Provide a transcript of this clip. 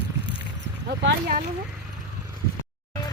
હવે પાળી હાલું હું.